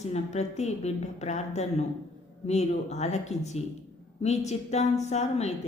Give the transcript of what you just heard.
ప్రతి బిడ్డ ప్రార్థనను మీరు ఆలకించి మీ చిత్తానుసారమైతే.